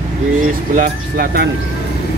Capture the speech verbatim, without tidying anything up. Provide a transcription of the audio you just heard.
Di sebelah selatan.